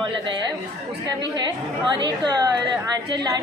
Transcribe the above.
लगाया है, उसका भी है। और एक आंचल लाड।